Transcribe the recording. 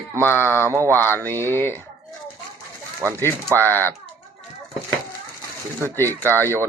มาเมื่อวานนี้ วันที่ 8 พฤศจิกายน